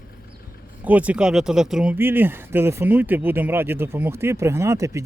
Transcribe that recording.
Кого цікавлять електромобілі, телефонуйте, будемо раді допомогти, пригнати.